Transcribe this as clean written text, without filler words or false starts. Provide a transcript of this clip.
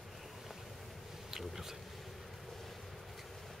Gratulacje.